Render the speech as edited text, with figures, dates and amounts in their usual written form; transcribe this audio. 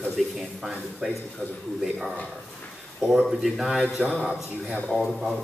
Because they can't find a place because of who they are. Or denied jobs. You have all the qualifications.